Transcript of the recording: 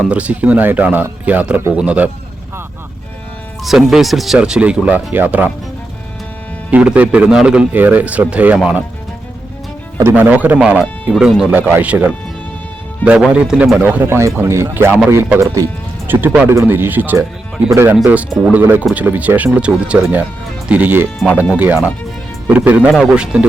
സന്ദർശിക്കുന്നതിനായിട്ടാണ് യാത്ര പോകുന്നത്. Saint Basil's ചർച്ചിലേക്കുള്ള യാത്ര. ഇവിടുത്തെ പെരുന്നാളുകൾ ഏറെ ശ്രദ്ധേയമാണ്. അതിമനോഹരമാണ് ഇവിടെ നിന്നുള്ള കാഴ്ചകൾ. ദേവാലയത്തിന്റെ മനോഹരമായ ഭംഗി ക്യാമറയിൽ പകർത്തി ചുറ്റുപാടുകൾ നിരീക്ഷിച്ച് ഇവിടെ രണ്ട് സ്കൂളുകളെക്കുറിച്ചുള്ള വിശേഷങ്ങൾ ചോദിച്ചറിഞ്ഞ് തിരികെ മടങ്ങുകയാണ്. ഒരു പെരുന്നാൾ ആഘോഷത്തിന്റെ.